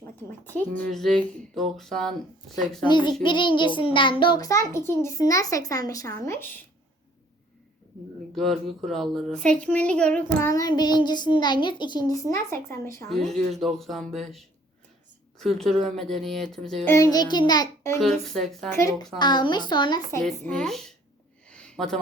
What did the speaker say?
Matematik. Müzik 90 85. Müzik birincisinden 90, ikincisinden 85 almış. Görgü kuralları. Seçmeli görgü kuralları birincisinden 100, ikincisinden 85 almış. 100 195. Kültür ve medeniyetimize yön Öncekinden 40 80 40 90 almış, sonra 80. 70.